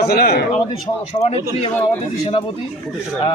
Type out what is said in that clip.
আমাদের সভানেত্রী এবং আমাদের যে সেনাপতি।